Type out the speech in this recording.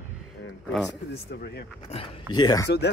And this stuff right here. Yeah. So that's